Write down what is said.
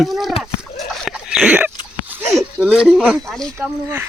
சொல்லு. அடி கம்முனு.